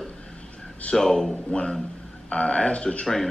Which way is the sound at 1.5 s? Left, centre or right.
Left.